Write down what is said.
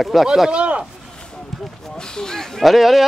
Plaque, plaque. Allez, allez,